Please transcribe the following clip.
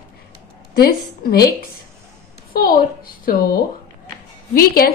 This makes 4. So we can